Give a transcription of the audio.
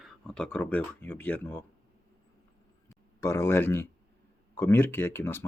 Отак робив і об'єднував паралельні комірки, які в нас.